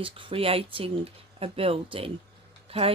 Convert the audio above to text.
Is creating a building. Okay.